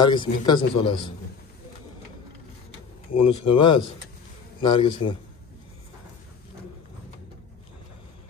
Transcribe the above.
Nargisini bittasini solasiz. Unisini emas, nargisini.